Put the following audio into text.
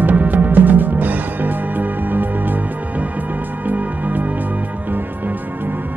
(no speech)